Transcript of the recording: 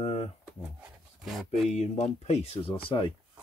Well, it's going to be in one piece, as I say.